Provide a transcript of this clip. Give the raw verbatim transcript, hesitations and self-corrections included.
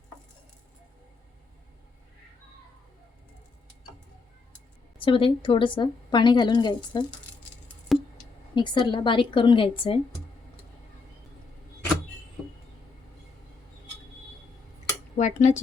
त्याच्यामध्ये थोडंसं पाणी घालून घ्यायचं, मिक्सरला बारीक करून घ्यायचं आहे. वाटणाची.